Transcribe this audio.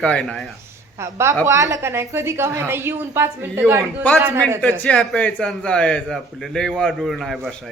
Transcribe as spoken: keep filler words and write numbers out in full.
काय नाही. हा, बापू आलं का नाही कधी का होईना येऊन पाच मिनिटं गाडी घेऊन येऊन पाच जाणारच. मिनिटं चहा प्यायचा आणि जायचं आपलं, लय वाडूळ नाही बसायचं.